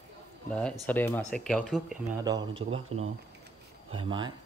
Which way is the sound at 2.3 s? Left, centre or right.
Centre.